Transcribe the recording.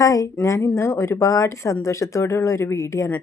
Hi, ഞാനിന്ന് ഒരുപാട് സന്തോഷത്തോടുള്ള ഒരു വീഡിയോ ആണ്.